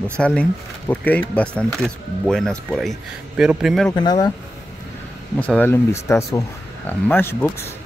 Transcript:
Salen, porque hay bastantes buenas por ahí. Pero primero que nada, vamos a darle un vistazo a Matchbox.